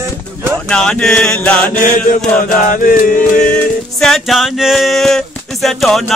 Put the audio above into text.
Mon année, l'année de mon année. Cette année, c'est ton